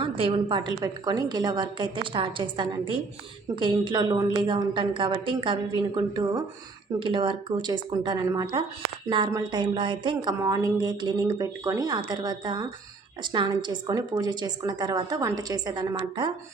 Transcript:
దేవుని పాటలు పెట్టుకొని ఇంక ఇలా వర్క్ అయితే స్టార్ట్ చేస్తానండి. ఇంకా ఇంట్లో లోన్లీగా ఉంటాను కాబట్టి ఇంకా అవి వినుకుంటూ ఇంక ఇలా వర్క్ చేసుకుంటానన్నమాట. నార్మల్ టైంలో అయితే ఇంకా మార్నింగే క్లీనింగ్ పెట్టుకొని ఆ తర్వాత స్నానం చేసుకొని పూజ చేసుకున్న తర్వాత వంట చేసేదన్నమాట.